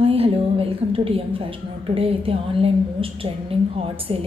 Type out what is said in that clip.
Hi hello, welcome to TM Fashion. Today అయితే online most trending hot selling.